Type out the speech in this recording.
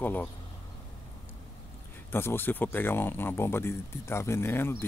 Coloca. Então, se você for pegar uma bomba de dar veneno,